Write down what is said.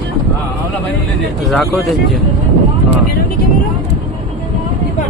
રાખો થઈ ગયા. હા.